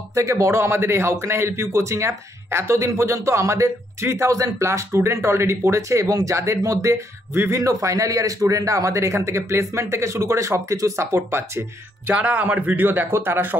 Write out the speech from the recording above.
থেকে বড় আমাদের এই how can I help you coaching app. এতদিন পর্যন্ত আমাদের 3000 plus student already পড়েছে এবং যাদের মধ্যে বিভিন্ন ফাইনাল ইয়ারের স্টুডেন্টরা আমাদের এখান থেকে প্লেসমেন্ট থেকে শুরু করে সব কিছু সাপোর্ট পাচ্ছে। যারা আমার ভিডিও দেখো তারা।